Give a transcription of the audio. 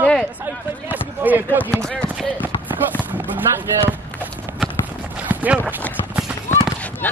That's how you play basketball. Oh yeah, cookie. Cook, but not down. Yo.